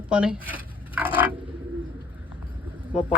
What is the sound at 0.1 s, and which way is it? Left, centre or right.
Speech, centre.